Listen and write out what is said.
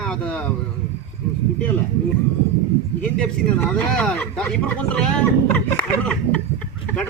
ಅದ ಸ್ಕೂಟಿ ಅಲ್ಲ, ಹಿಂದೆ ಎಬ್ಸಿನಿ ಅದ. ಇಬ್ರು ಕುಂತ್ರ.